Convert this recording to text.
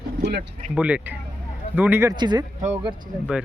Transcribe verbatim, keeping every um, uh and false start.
Bullet. Bullet. दोन्ही घरचीच आहेत? हो, घरची. बरं.